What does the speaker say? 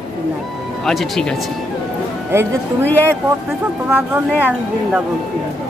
আচ্ছা ঠিক আছে। এই যে তুমি এই করতেছো, তোমার জন্যে আমি বৃন্দাবন।